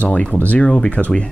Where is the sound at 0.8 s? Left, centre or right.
Left.